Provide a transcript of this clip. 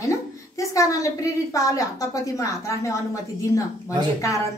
होइन? त्यस कारणले प्रेरित पावलले हप्ताप्रति म हात राख्ने अनुमति दिन्न भन्ने कारण।